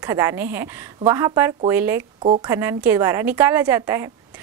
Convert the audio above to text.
खदानें हैं वहाँ पर कोयले को खनन के द्वारा निकाला जाता है।